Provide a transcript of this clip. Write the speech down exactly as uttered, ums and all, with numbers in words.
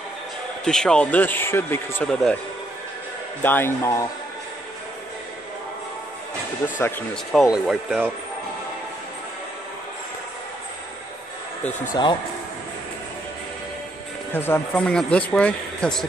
To show this should be considered a dying mall. But this section is totally wiped out. Business out. Because I'm filming it this way, because the